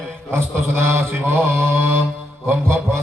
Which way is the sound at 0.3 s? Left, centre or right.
Right.